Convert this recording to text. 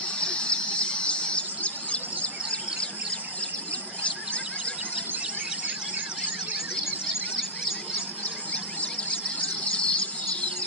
(no speech)